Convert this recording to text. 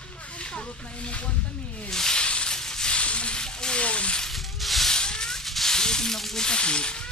Purot na imong kuwan tanin. Imong taon. Di ito na kong kwenta si.